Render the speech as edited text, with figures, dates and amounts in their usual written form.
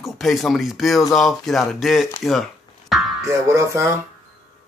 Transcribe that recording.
Go pay some of these bills off, get out of debt, yeah. Yeah, what up, fam?